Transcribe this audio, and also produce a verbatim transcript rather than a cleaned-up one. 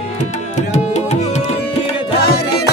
Prabhu Girdhari.